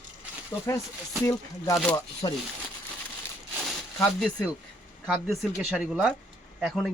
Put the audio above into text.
তো friends, silk Gadwal, sorry, খাদ্য silk, খাদ্য সিল্কের শাড়িগুলা এখন।